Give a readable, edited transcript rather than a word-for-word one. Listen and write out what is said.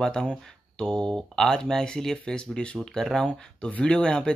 पाता हूँ। तो आज मैं इसीलिए face video shoot कर रहा हूँ। तो वीडियो को यहाँ पे।